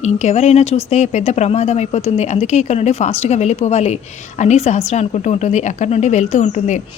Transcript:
ఇంకెవరైనా చూస్తే పెద్ద ప్రమాదం అయిపోతుంది, అందుకే ఇక్కడ నుండి ఫాస్ట్గా వెళ్ళిపోవాలి అని సహస్ర అనుకుంటూ ఉంటుంది. అక్కడ నుండి వెళ్తూ ఉంటుంది.